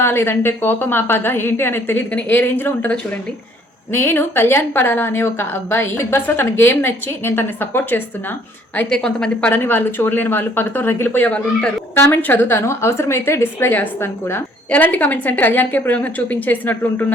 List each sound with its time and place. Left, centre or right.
0.0 s a woman's voice: left
3.9 s a woman's voice: left
8.9 s a woman's voice: centre
9.6 s a woman's voice: left
11.9 s a woman's voice: left